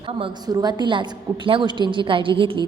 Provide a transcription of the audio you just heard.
मग सुरुवातीलाच कुठल्या गोष्टींची काळजी घेतली.